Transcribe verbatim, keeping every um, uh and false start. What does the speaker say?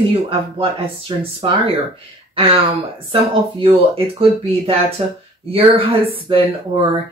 You of what has transpired. Um, some of you, it could be that your husband or